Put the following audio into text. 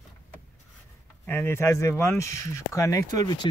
And it has a one connector which